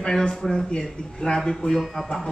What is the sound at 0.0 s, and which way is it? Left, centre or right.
A man's voice, centre.